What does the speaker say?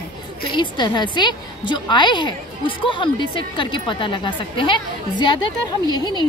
तो इस तरह से जो आई है उसको हम डिसेक्ट करके पता लगा सकते हैं। ज़्यादातर हम यही नहीं।